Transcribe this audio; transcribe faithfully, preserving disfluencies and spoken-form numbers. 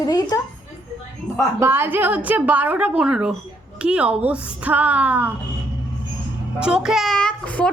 দেখি তো, বাজে হচ্ছে বারোটা পনেরো। কি অবস্থা, চোখে এক ফোঁটা।